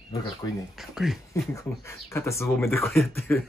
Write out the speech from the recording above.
かっこいいね。かっこいい。この肩すぼめてこうやって。